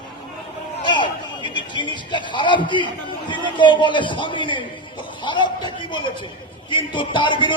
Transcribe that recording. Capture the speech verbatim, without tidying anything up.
হ্যাঁ, কিন্তু জিনিসটা খারাপ কি? তিনি কেউ বলে স্বামী নেই, তো খারাপটা কি বলেছে? কিন্তু তার বিরুদ্ধে।